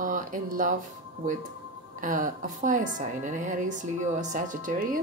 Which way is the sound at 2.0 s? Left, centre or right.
Right.